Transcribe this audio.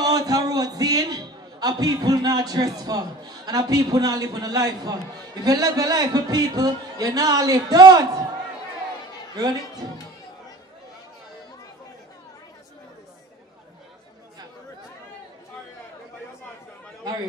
Out the road, Zane, a people not dressed for, and a people not living a life for. If you live a life for people, you not live. Don't run it. All right.